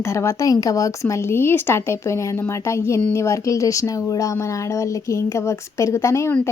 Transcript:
తర్వాత ఇంకా వర్క్స్ మళ్ళీ స్టార్ట్ అయిపోయినాయి అన్నమాట. ఎన్ని వర్కులు చేసినా కూడా మన ఆడవాళ్ళకి ఇంకా వర్క్స్ పెరుగుతూనే ఉంటాయి.